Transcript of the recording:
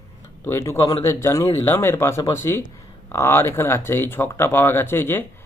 তো এটুকু আপনাদের জানিয়ে দিলাম। এর পাশাপাশি আর এখানে আচ্ছা এই ছকটা পাওয়া গেছে, এই যে।